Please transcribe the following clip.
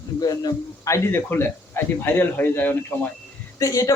ID যে খোলে, ID viral হয়ে যায় অনেক সময়। তো এটা।